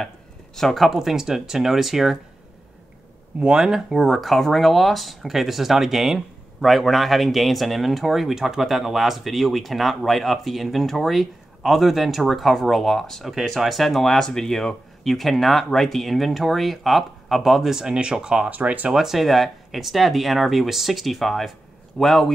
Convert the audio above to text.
So a couple things to notice here. One, we're recovering a loss. Okay, this is not a gain, right? We're not having gains on inventory. We talked about that in the last video. We cannot write up the inventory other than to recover a loss. Okay, so I said in the last video, you cannot write the inventory up above this initial cost, right? So let's say that instead the NRV was 65. Well, we